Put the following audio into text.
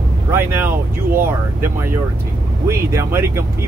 Right now, you are the majority. We, the American people.